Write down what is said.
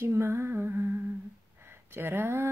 마.